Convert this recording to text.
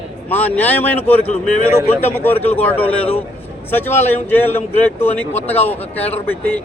మా న్యాయమైన కోరికలు, మేమేదో కొంతమ్మ కోరికలు కోరడం లేదు. సచివాలయం JLM grade 2 అని కొత్తగా ఒక కేడర్ పెట్టి.